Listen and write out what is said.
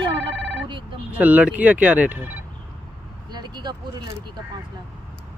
मतलब पूरी एकदम। अच्छा, लड़की का क्या रेट है? लड़की का, पूरी लड़की का 5 लाख।